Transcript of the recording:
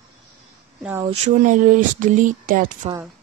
Now what you wanna do is delete that file.